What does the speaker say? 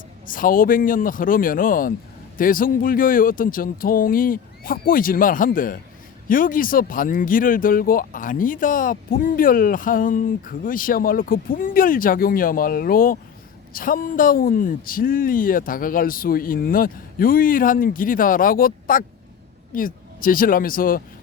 400, 500년 흐르면은 대승불교의 어떤 전통이 확고해질 만한데 여기서 반기를 들고 아니다 분별하는 그것이야말로 그 분별작용이야말로 참다운 진리에 다가갈 수 있는 유일한 길이다라고 딱 제시를 하면서.